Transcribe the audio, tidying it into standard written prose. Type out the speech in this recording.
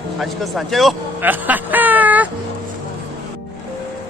塔吉克斯坦加油！